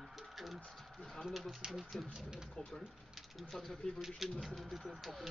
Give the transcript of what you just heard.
Und ich kann ihn aber sicher nicht selbst entkoppeln. Und jetzt habe ich auf PayPal geschrieben, dass sie den bitte entkoppeln.